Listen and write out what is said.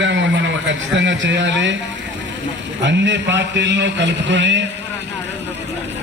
మనం ఖచ్చితంగా చేయాలి. అన్ని పార్టీలను కలుపుకొని.